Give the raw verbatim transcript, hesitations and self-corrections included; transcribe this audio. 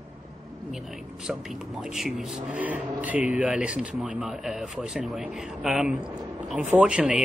You know, some people might choose to uh, listen to my uh, voice anyway. Um, unfortunately,